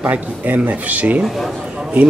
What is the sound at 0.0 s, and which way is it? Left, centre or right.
A man's voice, right.